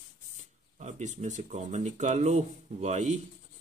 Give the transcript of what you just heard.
अब इसमें से कॉमन निकाल लो, y।